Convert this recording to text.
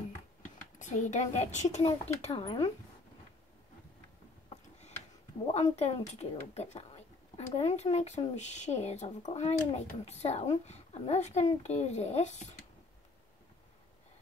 So you don't get chicken every time. What I'm going to do, I'll get that right. I'm going to make some shears. I forgot how you make them, so I'm just going to do this.